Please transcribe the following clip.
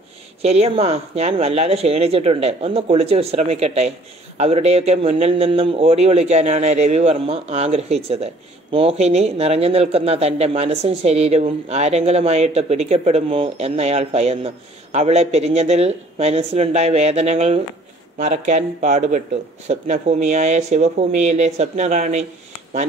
ശരിയമ്മ, ഞാൻ വല്ലാതെ ക്ഷീണിച്ചിട്ടുണ്ട്, ഒന്ന് കുളിച്ച് വിശ്രമിക്കട്ടെ. അവരുടെയൊക്കെ മുന്നിൽ നിന്നും ഓടിയൊളിക്കാനാണ് രവിവർമ്മ ആഗ്രഹിച്ചത്. മോഹിനി നിറഞ്ഞു നിൽക്കുന്ന തന്റെ മനസ്സും ശരീരവും ആരെങ്കിലുമായിട്ട് പിടിക്കപ്പെടുമോ എന്നയാൾ ഭയന്നു. അവളെ പിരിഞ്ഞതിൽ മനസ്സിലുണ്ടായ വേദനകൾ മറയ്ക്കാൻ പാടുപെട്ടു. സ്വപ്നഭൂമിയായ ശിവഭൂമിയിലെ സ്വപ്നറാണി.